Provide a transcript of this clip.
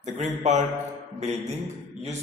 The Green Park building used